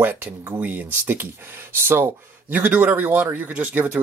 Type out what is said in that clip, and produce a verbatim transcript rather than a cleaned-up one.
Wet and gooey and sticky. So you could do whatever you want, or you could just give it to